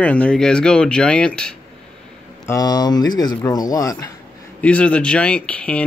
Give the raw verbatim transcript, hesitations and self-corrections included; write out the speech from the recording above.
And there you guys go, giant. Um, these guys have grown a lot. These are the giant candy.